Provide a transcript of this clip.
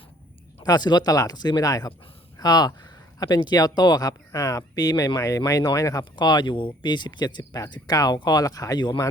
ถ้าซื้อรถตลาดซื้อไม่ได้ครับ ถ้าเป็นเกียร์ออโต้ครับปีใหม่ๆ ไม่น้อยนะครับ ก็อยู่ปี 17 18 19 ก็ราคาอยู่ประมาณ